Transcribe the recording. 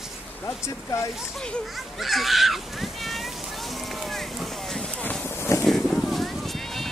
That's it, guys. That's it.